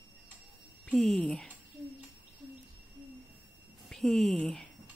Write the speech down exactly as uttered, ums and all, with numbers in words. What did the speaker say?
P. P.